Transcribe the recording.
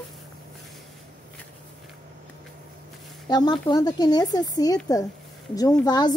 É uma planta que necessita de um vaso